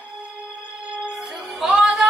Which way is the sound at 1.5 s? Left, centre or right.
Centre.